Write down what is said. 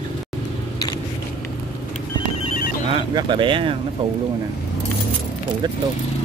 Đó, rất là bé, nó phù luôn rồi nè, phù đít luôn.